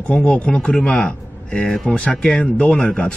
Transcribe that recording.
今後この車、この車検どうなるか、ちょっ